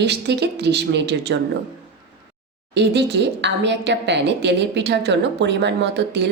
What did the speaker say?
20 থেকে 30 মিনিটের জন্য। এদিকে আমি একটা প্যানে তেলের পিঠার জন্য পরিমাণ মতো তেল।